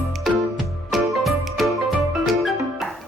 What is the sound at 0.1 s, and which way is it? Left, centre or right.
Music, centre.